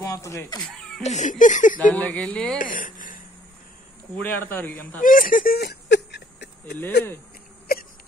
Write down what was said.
వస్తుంది. దానిలోకి వెళ్ళి కూడేడతారు ఎంత వెళ్ళి.